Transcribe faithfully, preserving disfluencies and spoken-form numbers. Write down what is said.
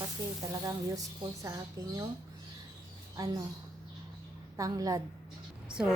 Kasi talagang useful sa akin yung ano, tanglad. So,